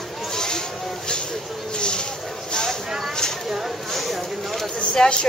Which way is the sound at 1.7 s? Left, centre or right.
Left.